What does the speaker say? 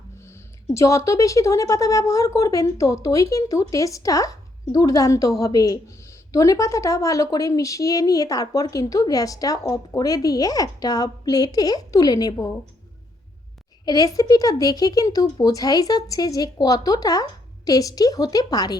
যত বেশি ধনেপাতা ব্যবহার করবেন ততই কিন্তু টেস্টটা দুর্দান্ত হবে। ধনেপাতাটা ভালো করে মিশিয়ে নিয়ে তারপর কিন্তু গ্যাসটা অফ করে দিয়ে একটা প্লেটে তুলে নেব। রেসিপিটা দেখে কিন্তু বোঝাই যাচ্ছে যে কতটা টেস্টি হতে পারে।